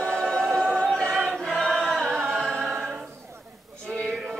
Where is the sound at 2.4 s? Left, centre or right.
Centre.